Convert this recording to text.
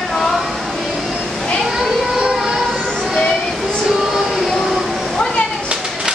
Happy Birthday to you. Und eine schöne.